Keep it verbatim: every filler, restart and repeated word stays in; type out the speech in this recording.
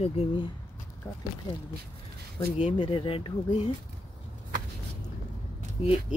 लगे हुए हैं, काफ़ी फैल गए। और ये मेरे रेड हो गए हैं। ये।